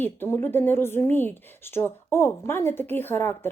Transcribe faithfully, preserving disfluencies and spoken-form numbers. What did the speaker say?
Тому люди не розуміють, що о, в мене такий характер.